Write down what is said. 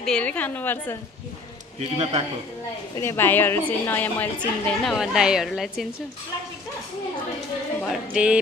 धेरै खानुपर्छ। उसले भाइहरू चाहिँ नयाँ मैले चिन्दैन, अब दाईहरूलाई चिन्छु। बर्थडे।